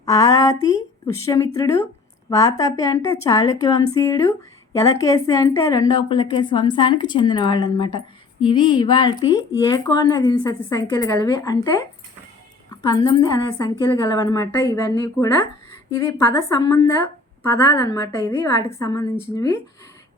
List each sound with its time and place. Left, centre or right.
0.0 s a woman's voice: centre
12.9 s a woman's voice: centre